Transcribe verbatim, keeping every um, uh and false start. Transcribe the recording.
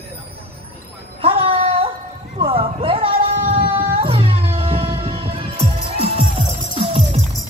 Hello，我回来了。